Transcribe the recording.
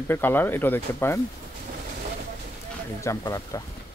Colour, এটাও দেখতে পারেন, এই জাম কালারটা।